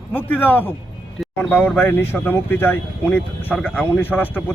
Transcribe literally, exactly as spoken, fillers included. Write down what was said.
মুক্তি দেওয়া হোক। বাবর ভাইয়ের নিঃশর্ত মুক্তি চাই। উনি সরকার, উনি স্বরাষ্ট্র।